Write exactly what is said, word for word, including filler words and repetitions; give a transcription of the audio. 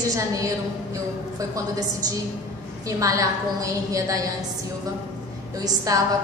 De janeiro, eu, foi quando eu decidi vir malhar com o Henry e a Daiane Silva. Eu estava